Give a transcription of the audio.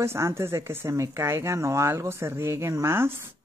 Pues antes de que se me caigan o algo, se rieguen más.